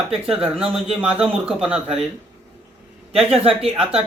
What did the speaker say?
अपेक्षा धरणं म्हणजे माझा मूर्खपणा ठरेल. त्याच्यासाठी आता.